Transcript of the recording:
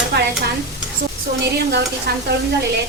शंकरपाळ्या छान सोनेरी रंगावरती छान तळून झालेल्या आहेत.